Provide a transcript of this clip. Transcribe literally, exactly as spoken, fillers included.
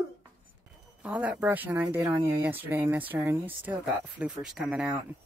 All that brushing I did on you yesterday, mister, and you still got floofers coming out.